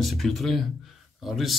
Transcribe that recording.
ფილტრი არის.